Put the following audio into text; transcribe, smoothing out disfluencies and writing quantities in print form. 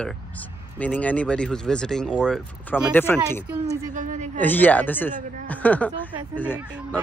Meaning anybody who's visiting or from a different team. Yeah, this is so fascinating.